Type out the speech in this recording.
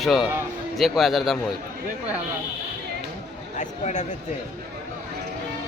যে কয় হাজার দাম হয়? আজ কয়টা বেচছে?